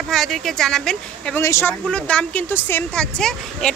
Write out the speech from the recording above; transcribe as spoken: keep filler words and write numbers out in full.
ভাইয়াদেরকে জানাবেন। এবং এই সবগুলোর দাম কিন্তু সেম থাকছে।